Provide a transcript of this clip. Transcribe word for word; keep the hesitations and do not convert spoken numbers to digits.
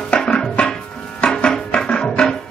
(no speech)